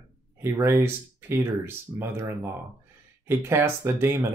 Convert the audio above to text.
He raised Peter's mother-in-law. He cast the demon